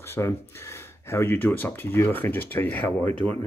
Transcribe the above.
So how you do it's up to you. I can just tell you how I do it.